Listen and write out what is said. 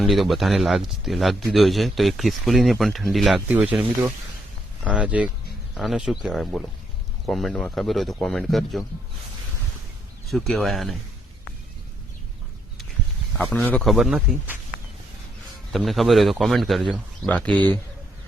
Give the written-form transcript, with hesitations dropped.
ઠંડી તો બધાને લાગતી જ હોય છે, તો એ ખિસકોલીને પણ ઠંડી લાગતી હોય છે. અને મિત્રો, આ જે આને શું કહેવાય બોલો? કોમેન્ટમાં ખબર હોય તો કોમેન્ટ કરજો, શું કહેવાય આને? આપણને તો ખબર નથી, તમને ખબર હોય તો કોમેન્ટ કરજો. બાકી.